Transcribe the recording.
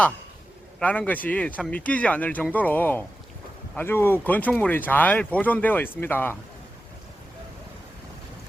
라는 것이 참 믿기지 않을 정도로 아주 건축물이 잘 보존되어 있습니다.